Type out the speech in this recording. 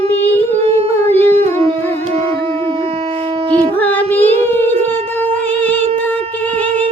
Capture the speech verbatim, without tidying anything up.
তুমি বলো না, কিভাবে হৃদয়ে তাকে।